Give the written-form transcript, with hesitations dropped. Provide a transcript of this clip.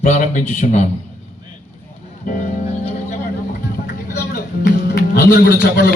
ప్రారంభించుచున్నాను. అందరూ కూడా చప్పట్లు.